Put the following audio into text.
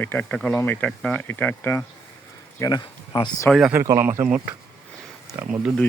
এটা একটা কলম, এটা একটা, এটা একটা, এখানে 5-6 জাতের কলম আছে মোট। তার মধ্যে দুই।